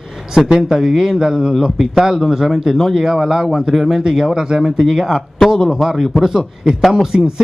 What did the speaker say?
70 viviendas, el hospital donde realmente no llegaba el agua anteriormente y ahora realmente llega a todos los barrios. Por eso estamos sinceros.